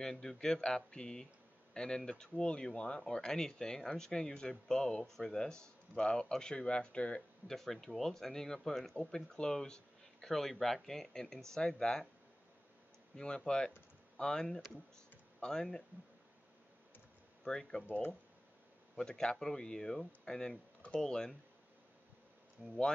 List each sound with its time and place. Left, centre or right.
0.0 s speech: centre
7.2 s speech: centre
13.2 s speech: centre
17.5 s speech: centre
18.9 s speech: centre
22.6 s speech: right